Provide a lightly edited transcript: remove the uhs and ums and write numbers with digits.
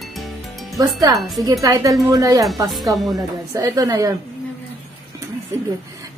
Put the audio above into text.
Basta, sige, title muna yan. Paska muna dyan. So, ito na yan. Sige.